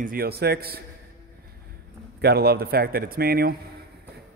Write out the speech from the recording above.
Z06. Gotta love the fact that it's manual.